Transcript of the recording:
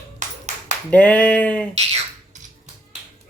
Day.